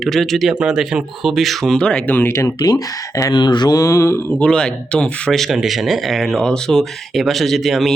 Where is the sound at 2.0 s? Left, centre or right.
Left.